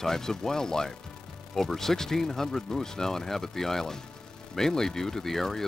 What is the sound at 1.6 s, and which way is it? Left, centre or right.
Speech, centre.